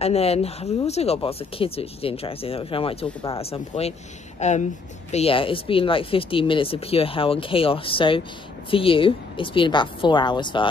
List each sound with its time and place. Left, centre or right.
0.0 s speech: left